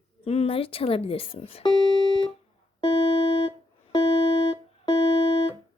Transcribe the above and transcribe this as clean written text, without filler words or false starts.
Bunları çalabilirsiniz.